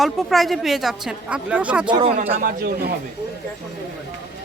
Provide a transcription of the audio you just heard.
অল্প প্রাইজে পেয়ে যাচ্ছেন মাত্র 750। নামার জন্য হবে।